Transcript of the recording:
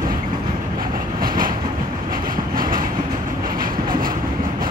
(no speech)